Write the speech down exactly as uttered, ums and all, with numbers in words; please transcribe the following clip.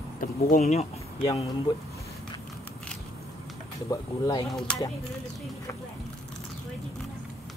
Tempurung nyok yang lembut. Kita buat gulai dengan udang.